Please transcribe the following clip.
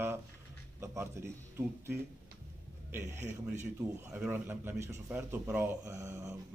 Da parte di tutti e come dici tu, è vero la mischia ha sofferto, però.